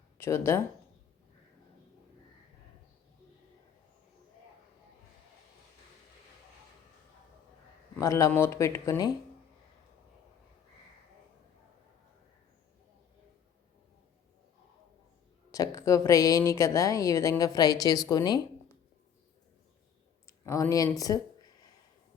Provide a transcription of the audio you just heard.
చూద్దాం. మరలా మూత పెట్టుకుని చక్కగా ఫ్రై అయినాయి కదా. ఈ విధంగా ఫ్రై చేసుకొని ఆనియన్స్.